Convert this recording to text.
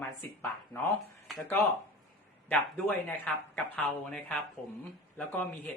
มาณ 10 บาทเนาะแล้วก็ ดับด้วยนะครับกะเพรานะครับผมแล้วก็มีเห็ด